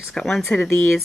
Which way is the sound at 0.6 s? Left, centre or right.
Left.